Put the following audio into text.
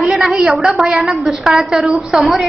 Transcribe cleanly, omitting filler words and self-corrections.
नाही एवढं भयानक दुष्काळाचं रूप समोर.